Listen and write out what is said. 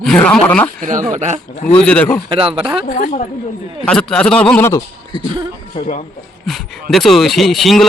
রামপাটা না? রামপাটা। ওই যে দেখো। রামপাটা। আচ্ছা আচ্ছা, তোমার বন্ধু না তো? দেখছো শিংগুলো।